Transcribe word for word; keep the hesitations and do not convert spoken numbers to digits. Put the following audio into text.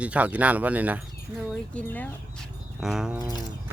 กินข้าวกินน้ำหรือเปล่านี่นะ โดยกินแล้ว อ๋อ.